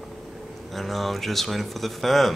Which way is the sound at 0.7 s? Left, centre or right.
Centre.